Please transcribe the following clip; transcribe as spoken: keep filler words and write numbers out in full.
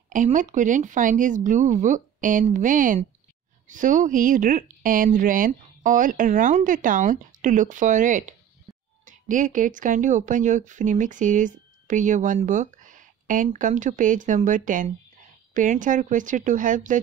Ahmed couldn't find his blue V and van, so he r and ran all around the town to look for it. Dear kids, kindly open your phonemic series pre-year one book and come to page number ten. Parents are requested to help the